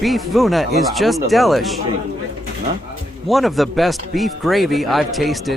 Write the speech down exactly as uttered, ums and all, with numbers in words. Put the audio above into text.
Beef bhuna is just delish. One of the best beef gravy I've tasted.